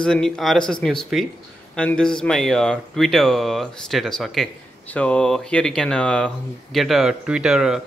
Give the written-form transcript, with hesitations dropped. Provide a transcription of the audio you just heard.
Is a RSS news feed, and this is my Twitter status. Okay, so here you can get a Twitter.